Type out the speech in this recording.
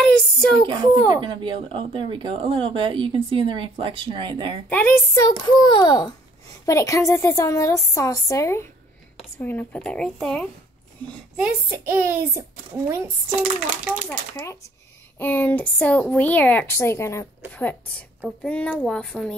That is so cool. I don't think they're going to be able to, oh, there we go. A little bit. You can see in the reflection right there. That is so cool. But it comes with its own little saucer. So we're going to put that right there. This is Winston Waffle, is that correct? And so we are actually going to open the waffle maker.